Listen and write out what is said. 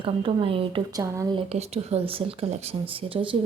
Welcome to my YouTube channel latest wholesale collections. ఈరోజు.